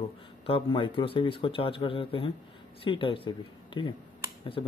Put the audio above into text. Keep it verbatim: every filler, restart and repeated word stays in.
तो आप माइक्रो से भी इसको चार्ज कर सकते हैं, सी टाइप से भी, ठीक है। ऐसे।